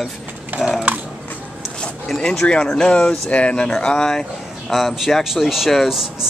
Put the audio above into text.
An injury on her nose and on her eye. She actually shows